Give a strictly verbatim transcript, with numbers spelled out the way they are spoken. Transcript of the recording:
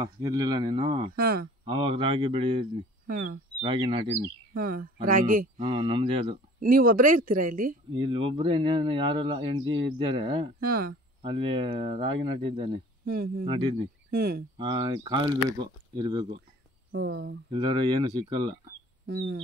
ಇರಲಿಲ್ಲ ನೀನು. ಹಾ. ಆವಾಗ ರಾಗಿ ಬೆಳೆಯಿದ್ನಿ, ಹಾ. ರಾಗಿ ನಾಟಿದ್ನಿ. ಹಾ, ರಾಗಿ. ಹಾಂ, ನಮ್ಮದೇ ಅದು. ನೀವು ಒಬ್ಬರೇ ಇರ್ತೀರಾ ಇಲ್ಲಿ? ಇಲ್ಲಿ ಒಬ್ಬರೇ, ಇನ್ನೇನು ಯಾರೆಲ್ಲ ಹೆಂಡತಿ ಇದ್ದಾರೆ. ಹಾ. ಅಲ್ಲಿ ರಾಗಿ ನಾಟಿದ್ದೇನೆ, ಹ್ಮ್ ಹ್ಮ್ ನಾಟಿದ್ನಿ. ಹ್ಮ್. ಕಾವಲು ಬೇಕು, ಇರಬೇಕು, ಓ. ಇಲ್ದಾರೆ ಏನು ಸಿಕ್ಕಲ್ಲ. ಹ್ಮ್.